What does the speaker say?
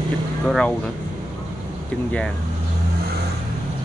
Chích có râu nữa, chân vàng.